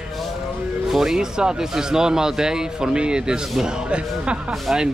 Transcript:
For Isa, this is normal day. For me, it is. I'm